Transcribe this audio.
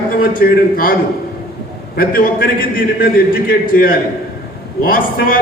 చేయడం కాదు, ప్రతి ఒక్కరికి దీని మీద ఎడ్యుకేట్ చేయాలి. వాస్తవాలు.